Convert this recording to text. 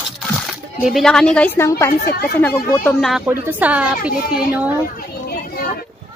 Bibili kami guys ng pansit kasi nagugutom na ako dito sa Pilipino.